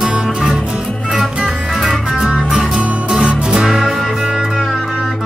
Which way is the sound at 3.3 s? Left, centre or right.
Right.